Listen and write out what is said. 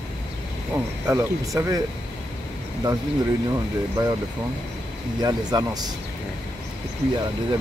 Bon, alors, vous savez, dans une réunion de bailleurs de fonds, il y a les annonces. Et puis il y a la deuxième.